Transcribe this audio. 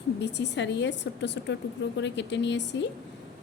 বিচি ছাড়িয়ে ছোট্ট ছোট্ট টুকরো করে কেটে নিয়েছি।